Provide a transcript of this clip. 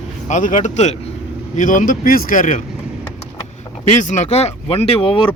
அதுக்கு அடுத்து இது வந்து பீஸ் கேரியர். பீஸ்னாக்கா வண்டி ஒவ்வொரு